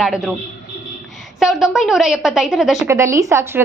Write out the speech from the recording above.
ಮಾತನಾಡಿದರು. 1975ರ ದಶಕದಲ್ಲಿ ಸಾಕ್ಷರ.